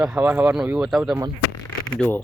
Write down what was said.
હવાર હવારનો વ્યૂ બતાવું તમને, જુઓ.